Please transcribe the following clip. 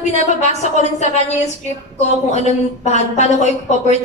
Pinapabasa ko rin sa kanya yung script ko kung anong, paano ko i-portray.